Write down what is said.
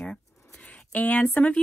And some of you